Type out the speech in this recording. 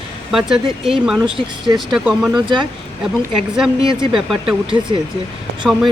বাচ্চাদের এই মানসিক স্ট্রেসটা কমানো যায় এবং এক্সাম নিয়ে যে ব্যাপারটা উঠেছে যে সময়।